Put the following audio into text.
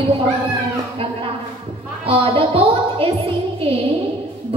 Kanta. Oh, the boat is sinking.